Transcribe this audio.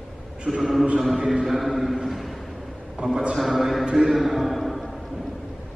Misaotra Anao noho izany teny izany mampahatsiaro anay ny toerana.